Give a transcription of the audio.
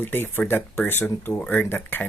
Take for that person to earn that kind.